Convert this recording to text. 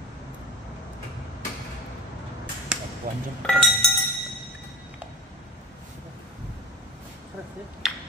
완전 폭발이네. 살았어요?